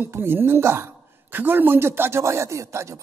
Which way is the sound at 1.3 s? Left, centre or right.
Right.